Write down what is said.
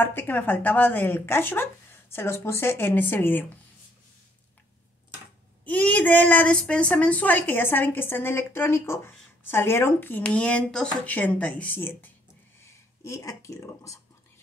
Parte que me faltaba del cashback, se los puse en ese video. Y de la despensa mensual, que ya saben que está en electrónico, salieron 587. Y aquí lo vamos a poner.